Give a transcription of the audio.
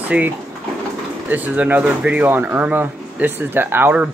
See, this is another video on Irma. This is the outer